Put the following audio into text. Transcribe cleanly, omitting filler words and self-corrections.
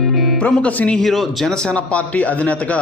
ప్రముఖ cine hero, Janasena party అధినేతగా.